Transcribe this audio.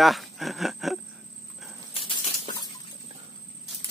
Ya.